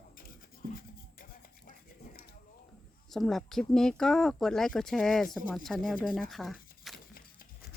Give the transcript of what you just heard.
สำหรับคลิปนี้ก็กดไลค์กดแชร์สมอนชาแนลด้วยนะคะ